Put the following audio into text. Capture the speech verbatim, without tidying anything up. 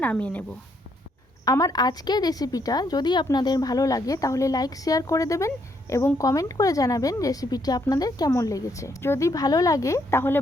নামিয়ে নেব। আমার আজকের রেসিপিটা যদি আপনাদের ভালো লাগে তাহলে লাইক, শেয়ার করে দেবেন এবং কমেন্ট করে জানাবেন রেসিপিটি আপনাদের কেমন লেগেছে। যদি ভালো লাগে তাহলে।